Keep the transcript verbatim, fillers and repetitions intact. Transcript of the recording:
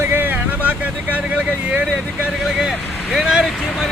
ಹಣಬಾಕ ಅಧಿಕಾರಿಗಳಿಗೆ, ಏಡಿ ಅಧಿಕಾರಿಗಳಿಗೆ ಏನಾದ್ರು ಚೀಮಾರಿ.